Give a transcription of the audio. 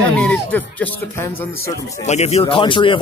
I mean, it just depends on the circumstances. Like if your country of